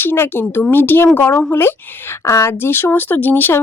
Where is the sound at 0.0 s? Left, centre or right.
Left.